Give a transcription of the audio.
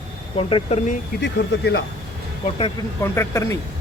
कॉन्ट्रॅक्टरनी किती खर्च केला, कॉन्ट्रॅक्टरनी.